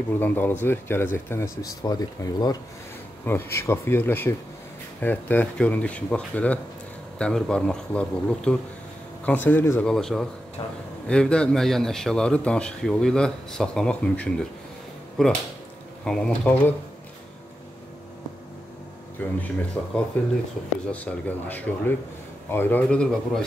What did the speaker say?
Buradan da alıcı gələcəkdə nəsə istifadə etmək olar. Bura şkafı yerləşib. Həyətdə göründüyü kimi bax belə dəmir barmaqlıqlar vurulubdur. Kondisioner necə qalacaq? Evdə müəyyən əşyaları danışıq yolu ilə saxlamaq mümkündür. Bura hamam otağı. Göründüyü kimi metlaq kafelli, çox gözəl səliqəli iş görülüb. Ayrı-ayrıdır və bura.